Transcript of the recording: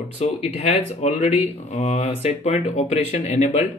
So it has already set point operation enabled.